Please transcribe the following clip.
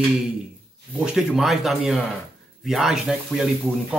E gostei demais da minha viagem, né? Que fui ali por